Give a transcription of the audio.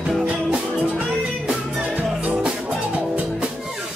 And wanna make amends.